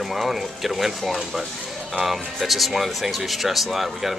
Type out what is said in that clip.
Tomorrow and get a win for them, but that's just one of the things we've stressed a lot. We got to